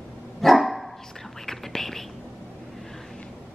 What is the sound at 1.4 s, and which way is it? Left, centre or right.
Whispering, centre.